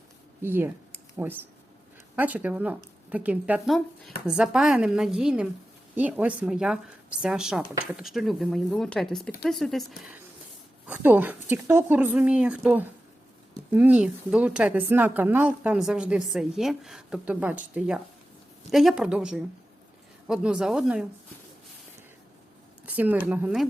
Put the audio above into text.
Є. Ось. Бачите, воно таким п'ятном, запаяним, надійним. І ось моя вся шапочка. Так що, любі мої, долучайтесь, підписуйтесь. Хто в Тіктоку розуміє, хто ні, долучайтесь на канал, там завжди все є. Тобто, бачите, я продовжую одну за одною. Всім мирного неба.